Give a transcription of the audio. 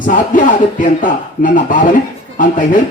ಸಾಧ್ಯ ಆಗುತ್ತೆ ಅಂತ ನನ್ನ ಭಾವನೆ ಅಂತ ಹೇಳ್ತಾ.